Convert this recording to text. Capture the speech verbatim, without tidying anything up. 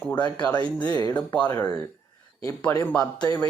கூட கடைந்து எடுப்பார்கள். இப்படி மத்தை.